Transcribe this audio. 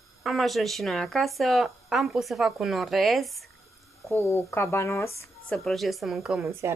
Am ajuns și noi acasă, am pus să fac un orez cu cabanos, să prăjesc să mâncăm în seara.